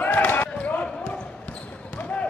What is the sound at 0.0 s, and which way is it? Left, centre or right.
Basketball bounce, left.